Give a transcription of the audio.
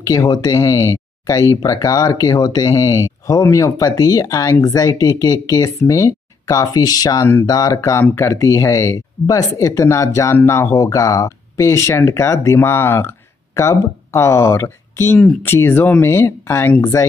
के होते हैं, कई प्रकार के होते हैं। होम्योपैथी एंग्जाइटी के केस में काफ़ी शानदार काम करती है। बस इतना जानना होगा पेशेंट का दिमाग कब और किन चीज़ों में एंग्जाइटी।